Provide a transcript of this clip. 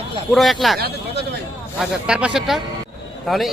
পুরো 1 লাখ। আচ্ছা, তার পাশেরটা তাহলে।